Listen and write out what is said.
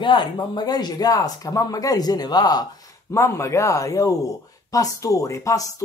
Magari ci casca, ma magari se ne va, ma magari, oh, Pastore.